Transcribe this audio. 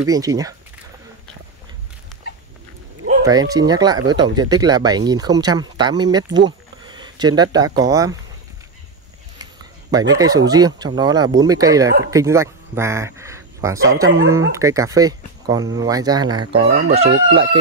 Quý vị anh chị nhé. Và em xin nhắc lại với tổng diện tích là 7.080 m². Trên đất đã có 70 cây sầu riêng, trong đó là 40 cây là kinh doanh và khoảng 600 cây cà phê. Còn ngoài ra là có một số loại cây.